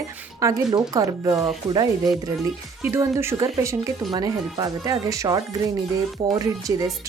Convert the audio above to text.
ಹಾಗೆ low carb ಕೂಡ ಇದೆ ಇದರಲ್ಲಿ. ಇದು ಒಂದು ಶುಗರ್ ಪೇಷಂಟ್ಗೆ ತುಂಬಾ ಹೆಲ್ಪ್ ಆಗುತ್ತೆ. ಹಾಗೆ ಶಾರ್ಟ್ ಗ್ರೇನ್ ಇದೆ, ಪೋರಿಡ್ಜ್ ಇದೆ.